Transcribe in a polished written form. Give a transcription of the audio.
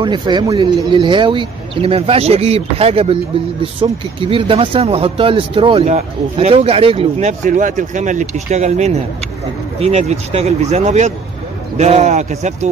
نفهمه للهاوي ان ما ينفعش أجيب حاجة بالسمك الكبير ده مثلا واحطها الأسترالي، لا، هتوجع رجله. وفي نفس الوقت الخامة اللي بتشتغل منها، في ناس بتشتغل بزان أبيض ده كثافته.